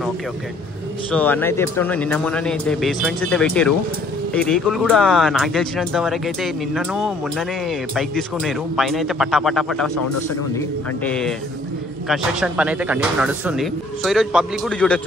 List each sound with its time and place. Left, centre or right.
1.1 s speech: centre
11.1 s speech: centre